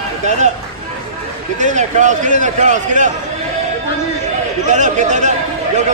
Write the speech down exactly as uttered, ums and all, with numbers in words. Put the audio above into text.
Get that up. Get in there, Carlos. Get in there, Carlos. Get up. Get that up. Get that up. Go, go.